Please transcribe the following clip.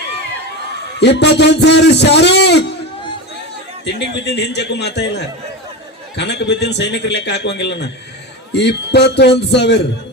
21,000 Shahrukh. ತಿಂಡಿಗೆ ಬಿದ್ದಿಂದ ಹಿಂಜಕ್ಕೂ ಮಾತಾ ಇಲ್ಲ, ಕನಕ ಬಿದ್ದಿನ ಸೈನಿಕರ ಲೆಕ್ಕ ಹಾಕುವಂಗಿಲ್ಲ ನಾ. 21,000.